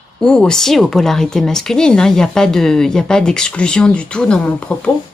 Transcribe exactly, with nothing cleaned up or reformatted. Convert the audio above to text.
Ou aussi aux polarités masculines, hein. Il n'y a pas de, il n'y a pas d'exclusion du tout dans mon propos.